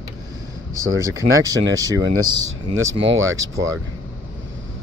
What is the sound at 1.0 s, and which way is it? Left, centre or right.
Speech, centre.